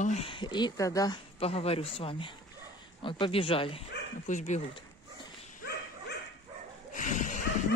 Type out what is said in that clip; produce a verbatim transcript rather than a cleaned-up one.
И тогда поговорю с вами. Вот побежали. Ну, пусть бегут.